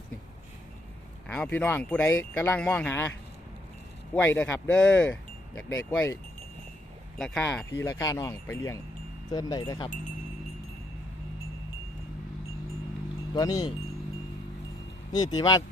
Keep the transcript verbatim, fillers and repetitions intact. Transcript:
นี่ เอาพี่น้องผู้ใดกำลังมองหา กล้วยเด้อครับ เด้ออยากได้กล้วย ราคาพี่ราคาน้องไปเลี้ยงเชิญได้เด้อครับ ตัวนี้ นี่ตีว่า